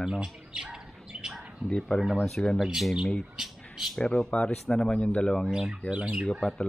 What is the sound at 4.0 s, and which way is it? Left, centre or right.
Speech, centre.